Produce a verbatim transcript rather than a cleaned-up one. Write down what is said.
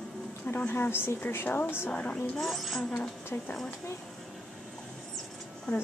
I don't have Seeker shells, so I don't need that. I'm gonna take that with me. What is